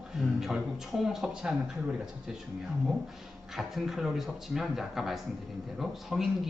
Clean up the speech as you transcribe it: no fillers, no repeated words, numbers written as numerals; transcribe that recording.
결국 총 섭취하는 칼로리가 첫째 중요하고 같은 칼로리 섭취면 이제 아까 말씀드린 대로 성인기.